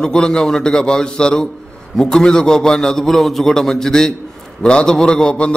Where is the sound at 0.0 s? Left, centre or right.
Centre.